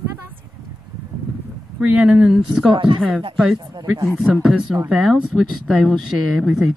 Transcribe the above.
Rhiannon and Scott have both written some personal vows which they will share with each.